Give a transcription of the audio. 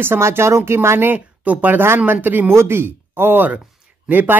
समाचारों की माने तो प्रधानमंत्री मोदी और नेपाल।